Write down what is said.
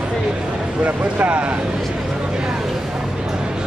Pura fuerza.